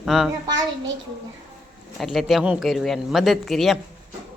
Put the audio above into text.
હા. મેં પાણી નાખ્યું. એટલે તે શું કર્યું? એને મદદ કરી એમ?